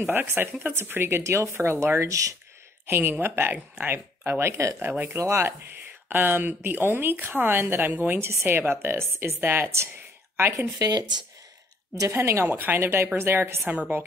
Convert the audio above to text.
Bucks, I think that's a pretty good deal for a large hanging wet bag. I like it. I like it a lot. The only con that I'm going to say about this is that I can fit, depending on what kind of diapers they are, because some are bulky.